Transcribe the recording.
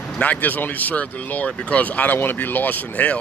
Not just only serve the Lord because I don't want to be lost in hell.